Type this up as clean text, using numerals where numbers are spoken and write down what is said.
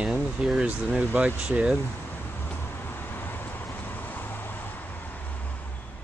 And here is the new bike shed.